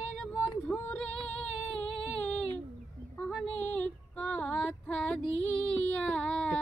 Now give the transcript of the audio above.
বন্ধুরে অনেক কথা দিয়া।